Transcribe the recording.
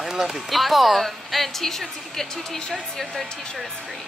I love it. 이뻐. Awesome. And t-shirts, you could get two t-shirts. Your third t-shirt is free.